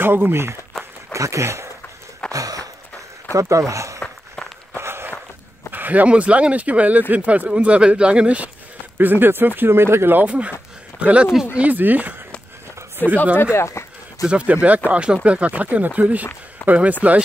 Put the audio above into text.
Kaugummi. Kacke. Klappt aber. Wir haben uns lange nicht gemeldet, jedenfalls in unserer Welt lange nicht. Wir sind jetzt 5 Kilometer gelaufen. Relativ easy. Bis auf der Berg. Bis auf der Berg, der Arschlochberg war kacke natürlich. Aber wir haben jetzt gleich